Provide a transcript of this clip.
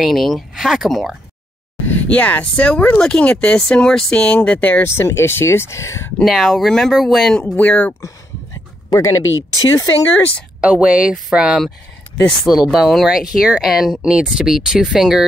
Raining hackamore. Yeah, so we're looking at this and we're seeing that there's some issues. Now, remember when we're going to be 2 fingers away from this little bone right here, and needs to be 2 fingers.